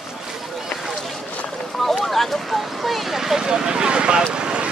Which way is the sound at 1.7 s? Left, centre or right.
Centre.